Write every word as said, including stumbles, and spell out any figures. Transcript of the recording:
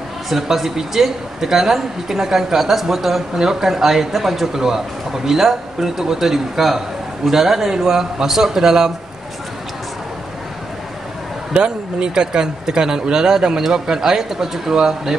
Selepas dipicit, tekanan dikenakan ke atas botol menyebabkan air terpancar keluar. Apabila penutup botol dibuka, udara dari luar masuk ke dalam dan meningkatkan tekanan udara dan menyebabkan air terpancar keluar dari.